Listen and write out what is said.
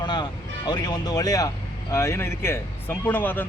ಅವರಿಗೆ ಒಂದು ಒಳ್ಳೆಯ ಏನು ಇದಕ್ಕೆ ಸಂಪೂರ್ಣವಾದ.